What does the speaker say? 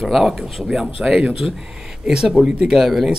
Lado, que los odiamos a ellos. Entonces, esa política de violencia.